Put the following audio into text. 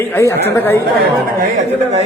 അച്ഛന്റെ കൈ.